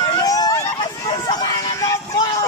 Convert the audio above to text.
Labas mo yung sama ng loob mo!